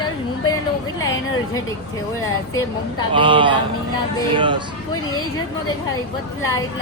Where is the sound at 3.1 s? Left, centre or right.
Centre.